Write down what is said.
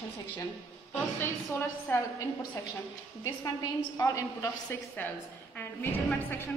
Section. First is solar cell input section. This contains all input of 6 cells, and measurement section.